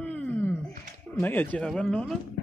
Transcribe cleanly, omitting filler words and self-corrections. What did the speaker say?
Naye yakyaba nono.